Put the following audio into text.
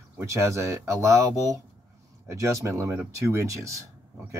which has an allowable adjustment limit of 2 inches. Okay.